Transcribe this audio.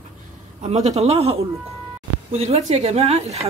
اما اجي اطلعه هقول لكم. ودلوقتي يا جماعة.